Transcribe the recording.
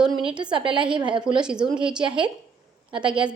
2 मिनिटच आपल्याला हे फुलं शिजवून घ्यायची आहेत. आता गॅस